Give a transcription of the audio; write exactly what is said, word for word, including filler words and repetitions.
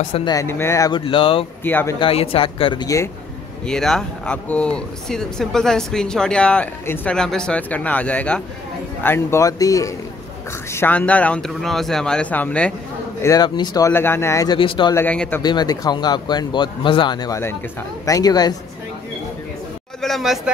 पसंद है anime, I would love कि आप इनका ये चेक कर दिए। ये रहा, आपको सिंपल सा स्क्रीनशॉट या इंस्टाग्राम पे सर्च करना आ जाएगा। एंड बहुत ही शानदार एंटरप्रेन्योर्स है हमारे सामने, इधर अपनी स्टॉल लगाने आए। जब ये स्टॉल लगाएंगे तब भी मैं दिखाऊंगा आपको एंड बहुत मज़ा आने वाला है इनके साथ। Thank you guys. बहुत बड़ा मस्त है।